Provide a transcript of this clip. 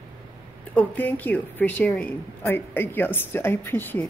Oh, thank you for sharing. Yes, I appreciate.